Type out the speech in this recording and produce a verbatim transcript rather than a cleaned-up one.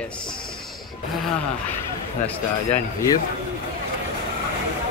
Yes. Ah, that's tayo dyan. You?